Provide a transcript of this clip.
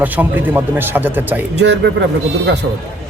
সম্প্রীতির মাধ্যমে সাজাতে চাই। জয়ের ব্যাপারে আপনি কতটুকু আশাবাদী?